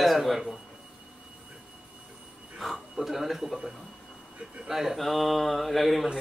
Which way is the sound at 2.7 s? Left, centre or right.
Centre.